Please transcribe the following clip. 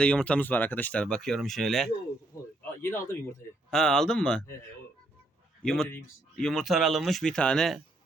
Yumurtamız var arkadaşlar. Bakıyorum şöyle. Yok, yeni aldım yumurtayı. Ha, aldın mı? He, o dediğimiz. Yumurta alınmış bir tane.